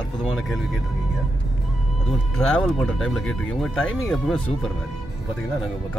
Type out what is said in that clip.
அற்புதமான கேள்வி கேட்டிருக்கீங்க. அதுவும் ட்ராவல் பண்ணுற டைமில் கேட்டிருக்கீங்க. உங்கள் டைமிங் எப்பவுமே சூப்பர் மாதிரி. பார்த்தீங்கன்னா நாங்கள்.